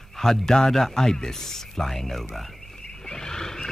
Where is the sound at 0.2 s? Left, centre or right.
Centre.